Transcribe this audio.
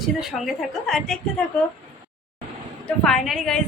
তো সঙ্গে থাকো আর দেখতে থাকো। তো ফাইনালি গাইজ।